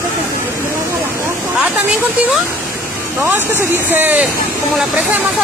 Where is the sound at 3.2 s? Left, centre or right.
Right.